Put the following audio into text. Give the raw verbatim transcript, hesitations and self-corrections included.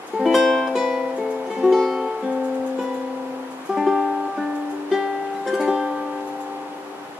(no speech)